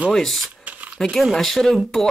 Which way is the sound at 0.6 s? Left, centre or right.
Right.